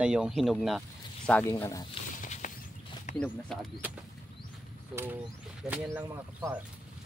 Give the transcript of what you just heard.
Na yung hinog na saging na natin. Hinog na saging. So, ganyan lang mga kapar.